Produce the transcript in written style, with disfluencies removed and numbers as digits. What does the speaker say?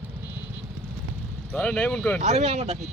ধরেন এমন করেন। আরে আমি আমার ডাকি।